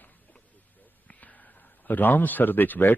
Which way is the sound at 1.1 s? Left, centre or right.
Left.